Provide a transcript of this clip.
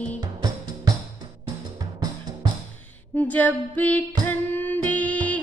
जब भी ठंडी।